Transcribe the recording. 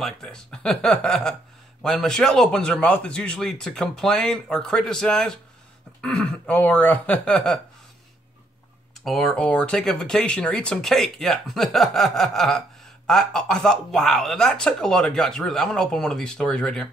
Like this. When Michelle opens her mouth, it's usually to complain or criticize or take a vacation or eat some cake. Yeah. I thought, wow, that took a lot of guts, really. I'm going to open one of these stories right here.